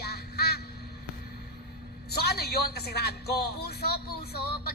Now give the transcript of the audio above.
Ha? So ano yon kasiraan ko? Puso, puso. Pag